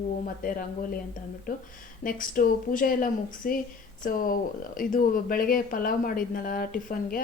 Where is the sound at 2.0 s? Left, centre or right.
Left.